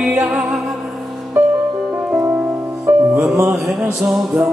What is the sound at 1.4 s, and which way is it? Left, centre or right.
Music, right.